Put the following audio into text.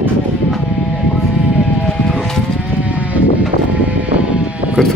Good.